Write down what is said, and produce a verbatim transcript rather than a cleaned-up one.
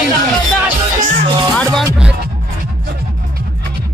Urban.